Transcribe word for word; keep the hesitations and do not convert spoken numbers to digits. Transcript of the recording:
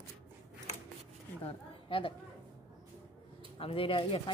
ধর, হ্যাঁ দেখ, আমি যে এটা ইয়ে।